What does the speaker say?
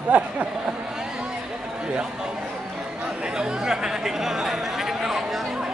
Gì vậy?